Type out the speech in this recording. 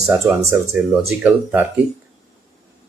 સાચો આન્સર છે લોજિકલ, તાર્કિક.